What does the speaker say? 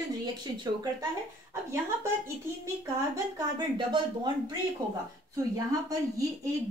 Reaction show करता है। अब यहाँ पर इथीन में carbon carbon double bond break होगा, सो यहाँ पर ये एक